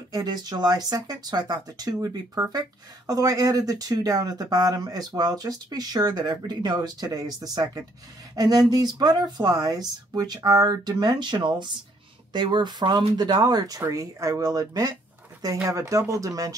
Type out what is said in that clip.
It is July 2nd, so I thought the 2 would be perfect, although I added the 2 down at the bottom as well, just to be sure that everybody knows today is the 2nd. And then these butterflies, which are dimensionals, they were from the Dollar Tree, I will admit. They have a double dimension.